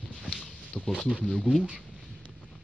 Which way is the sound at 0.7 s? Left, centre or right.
Left.